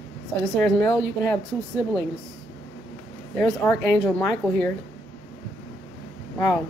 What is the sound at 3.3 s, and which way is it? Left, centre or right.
A woman's voice, centre.